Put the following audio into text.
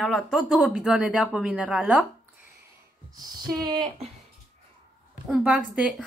Am luat tot două bidoane de apă minerală și un bax de